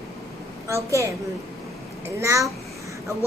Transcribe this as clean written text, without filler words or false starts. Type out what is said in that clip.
Okay, now.